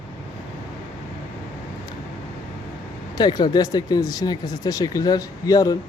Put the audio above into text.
Tekrar destekleriniz için herkese teşekkürler. Yarın